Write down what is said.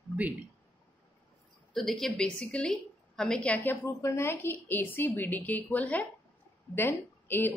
BD। तो देखिए बेसिकली हमें क्या क्या प्रूव करना है कि AC BD के इक्वल है, then AO।